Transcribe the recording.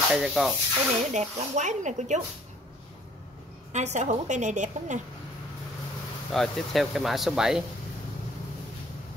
Cây cho con. Cây này nó đẹp lắm, quái lắm nè cô chú. Ai sở hữu cây này đẹp lắm nè. Rồi tiếp theo cái mã số 7.